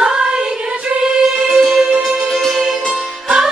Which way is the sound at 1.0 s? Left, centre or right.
Centre.